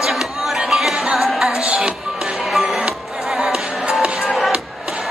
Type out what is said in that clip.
모르게 넌 안심한 듯해.